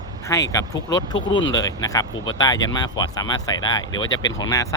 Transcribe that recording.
ให้กับทุกรถทุกรุ่นเลยนะครับคูโบต้ายันมาฟอร์ดสามารถใส่ได้ หรือว่าจะเป็นของนาซ